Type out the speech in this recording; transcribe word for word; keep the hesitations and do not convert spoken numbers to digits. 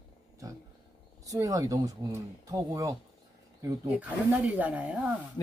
자, 스윙하기 너무 좋은 터고요. 그리고 또 가는 날이잖아요.